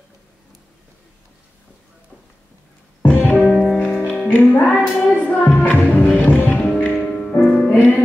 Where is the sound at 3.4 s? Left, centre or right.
Centre.